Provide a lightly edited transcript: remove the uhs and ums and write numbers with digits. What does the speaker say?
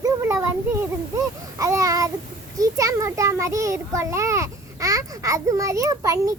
இதுல வந்து இருந்து அது கீச்சா மோட்டா மாதிரி இருக்கும்ல, அது மாதிரியே பண்ணி.